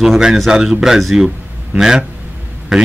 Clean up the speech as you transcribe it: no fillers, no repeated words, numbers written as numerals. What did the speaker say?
Organizadas do Brasil, né? A